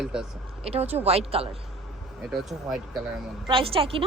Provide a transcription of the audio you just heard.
আছে। এটা হচ্ছে হোয়াইট কালার। এটা হচ্ছে হোয়াইট কালারের মধ্যে। প্রাইসটা একই না?